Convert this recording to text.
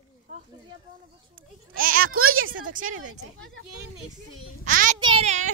Ακούγεστε, το ξέρετε έτσι. Κίνηση. Άντε ρε!